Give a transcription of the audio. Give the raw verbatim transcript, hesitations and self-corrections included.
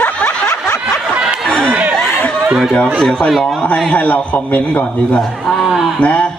เดี๋ยวเดี๋ยวเดี๋ยวค่อยร้องให้ให้เราคอมเมนต์ก่อนดีกว่า อ่า นะ